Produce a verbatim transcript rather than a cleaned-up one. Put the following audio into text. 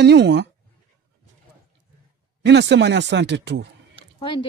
Niua, mi nasema ni asante tu. Wende.